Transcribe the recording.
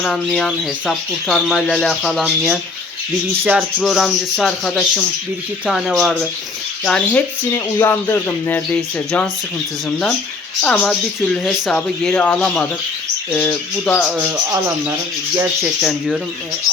Anlayan, hesap kurtarmayla alakalı anlayan, bilgisayar programcısı arkadaşım bir iki tane vardı. Yani hepsini uyandırdım neredeyse can sıkıntısından ama bir türlü hesabı geri alamadık. Bu da alanların gerçekten diyorum.